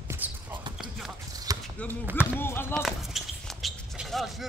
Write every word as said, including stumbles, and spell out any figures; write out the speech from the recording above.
Oh, good job. Good move, good move. I love it. That was good.